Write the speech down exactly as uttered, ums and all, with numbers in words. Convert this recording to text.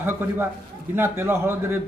କରିବା, ବିନା ତେଲ ହଳଦୀରେ।